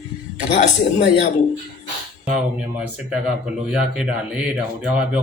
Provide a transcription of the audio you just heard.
ကမ္ဘာ့အဆင့်အမှတ်ရဖို့ ကို မြန်မာစစ်တပ်က ဘယ်လိုရခဲ့တာလဲ။ ဒါ ဟိုတယောက်က ပြော